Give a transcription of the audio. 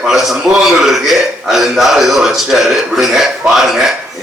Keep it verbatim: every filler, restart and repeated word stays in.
பல சம்பவங்கள் இருக்கு. அது இந்த ஆள் ஏதோ வச்சுட்டாரு, விடுங்க, பாருங்க.